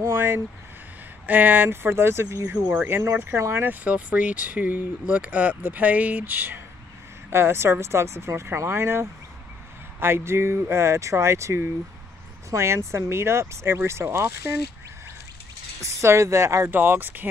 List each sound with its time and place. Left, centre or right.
0.0 s speech: right
3.8 s speech: centre; by 14.5 s right
15.8 s speech: right
16.7 s speech: right